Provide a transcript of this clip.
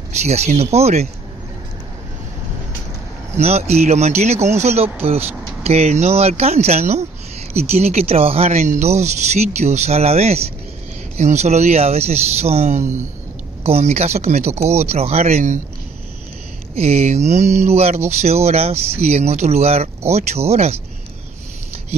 Siga siendo pobre, ¿no? Y lo mantiene con un sueldo, pues, que no alcanza, ¿no? Y tiene que trabajar en dos sitios a la vez, en un solo día. A veces son, como en mi caso, que me tocó trabajar en un lugar 12 horas y en otro lugar 8 horas.